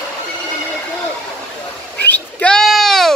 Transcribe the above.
Go!